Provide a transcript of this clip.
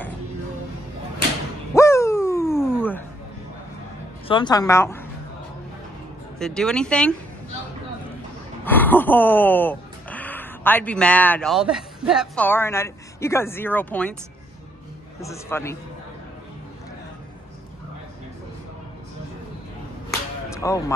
Woo! That's what I'm talking about. Did it do anything? Oh, I'd be mad all that far and you got 0 points. This is funny. Oh my.